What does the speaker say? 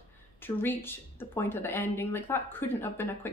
to reach the point at the ending. Like, that couldn't have been a quick